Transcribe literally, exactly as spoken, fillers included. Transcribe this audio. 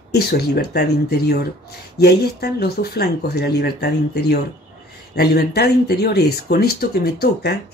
Eso es libertad interior. Y ahí están los dos flancos de la libertad interior. La libertad interior es, con esto que me toca,